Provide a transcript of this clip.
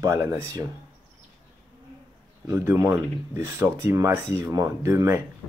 Par la nation nous demande de sortir massivement demain.